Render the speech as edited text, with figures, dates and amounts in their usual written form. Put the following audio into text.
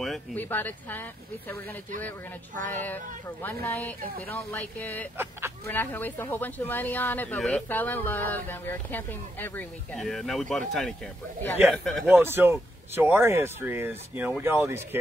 We bought a tent. We said we're going to do it. We're going to try it for one night. If we don't like it, we're not going to waste a whole bunch of money on it. But we fell in love and we were camping every weekend. Yeah, now we bought a tiny camper. Yeah. Yeah. Well, so our history is, you know, we got all these kids.